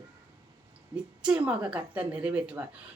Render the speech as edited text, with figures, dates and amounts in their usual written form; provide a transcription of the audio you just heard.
நிச்சயமாக கர்த்தர் நிறைவேற்றுவார்.